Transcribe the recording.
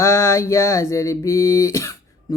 ইয়া জের বি।